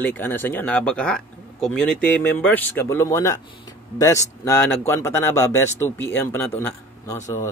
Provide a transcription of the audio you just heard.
Ana sa inyo, naa ba ka ha? Community members, kabalo mo na. Best na nagkuan pa ta na ba, best 2 PM pa na to na, no? So.